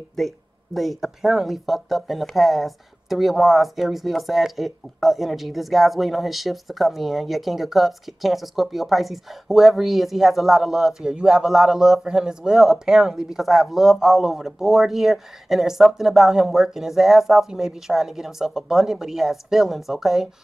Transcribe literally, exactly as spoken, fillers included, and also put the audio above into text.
They, they apparently fucked up in the past. Three of Wands, Aries, Leo, Sag uh, energy. This guy's waiting on his ships to come in. Yeah, King of Cups, Cancer, Scorpio, Pisces, whoever he is, he has a lot of love here. You have a lot of love for him as well, apparently, because I have love all over the board here. And there's something about him working his ass off. He may be trying to get himself abundant, but he has feelings, okay?